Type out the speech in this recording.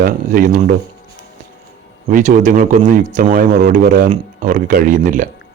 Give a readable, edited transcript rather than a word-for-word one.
ചെയ്യുന്നുണ്ടോ? അപ്പോൾ ഈ ചോദ്യങ്ങൾക്കൊന്നും യുക്തമായ മറുപടി പറയാൻ അവർക്ക് കഴിയുന്നില്ല.